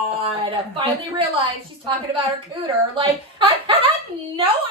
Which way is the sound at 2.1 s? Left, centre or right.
Centre.